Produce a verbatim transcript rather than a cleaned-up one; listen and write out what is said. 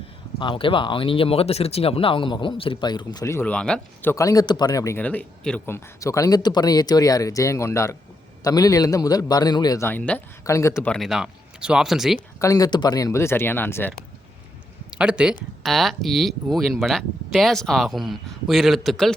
ஓகேவா? அவங்க நீங்கள் முகத்தை சிரிச்சிங்க அப்படின்னா அவங்க முகமும் சிரிப்பாக இருக்கும் சொல்லி சொல்லுவாங்க. ஸோ கலிங்கத்து பரணி அப்படிங்கிறது இருக்கும். ஸோ கலிங்கத்து பரணி இயற்றியவர் யார்? ஜெயங்கொண்டார். தமிழில் எழுந்த முதல் பரணி நூல் எதுதான்? இந்த கலிங்கத்து பரணி தான். So option C கலிங்கத்து பரணி என்பது சரியான ஆன்சர். அடுத்து அ, இ, உ என்பன டேஸ் ஆகும். உயிரெழுத்துக்கள்.